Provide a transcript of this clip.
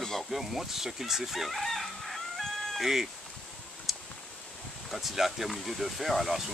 Le marqueur montre ce qu'il sait faire. Et quand il a terminé de faire, alors à ce